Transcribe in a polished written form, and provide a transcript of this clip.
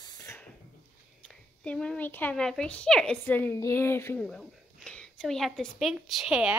Then when we come over here, it's the living room. So we have this big chair.